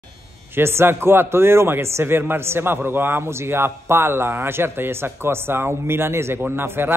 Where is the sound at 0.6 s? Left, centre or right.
Right.